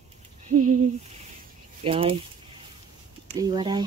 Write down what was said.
Rồi đi qua đây.